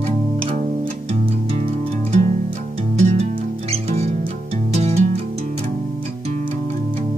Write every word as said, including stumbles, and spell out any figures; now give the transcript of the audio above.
(no speech)